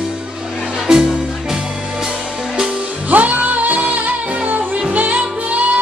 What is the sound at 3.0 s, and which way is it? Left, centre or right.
Music, right.